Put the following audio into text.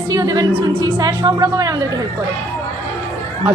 দেবেন শুনছি, স্যার সব রকমের আমাদেরকে হেল্প করে।